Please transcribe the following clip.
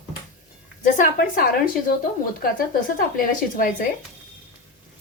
जसं आपण सारण शिजवतो मोदकाचं तसंच आपल्याला शिजवायचंय.